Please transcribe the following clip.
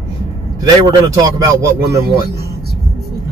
Today we're going to talk about what women want.